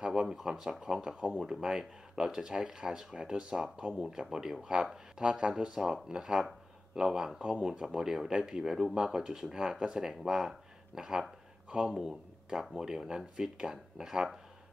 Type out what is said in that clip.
ครับว่ามีความสอดคล้องกับข้อมูลหรือไม่ เราจะใช้ chi-square ทดสอบข้อมูลกับโมเดลครับ ถ้าการทดสอบนะครับระหว่างข้อมูลกับโมเดลได้ p value มากกว่าจุด05 ก็แสดงว่านะครับข้อมูลกับโมเดลนั้นฟิตกันนะครับ